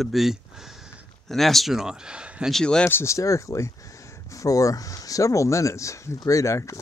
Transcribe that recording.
To be an astronaut. And she laughs hysterically for several minutes. A great actress.